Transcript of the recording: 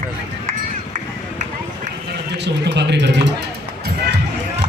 अध्यक्ष उत्तम बागरे करतील.